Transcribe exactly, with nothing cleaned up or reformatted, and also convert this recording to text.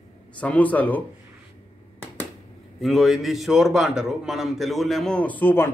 సమోసాలు. ఇంకో ఇది షోర్బా అంటారు, మనం తెలుగులోనేమో సూప్ అంటారు.